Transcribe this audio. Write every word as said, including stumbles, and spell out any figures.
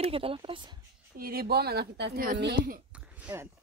¿Qué tal la frase? Y vos me la quitaste a mí.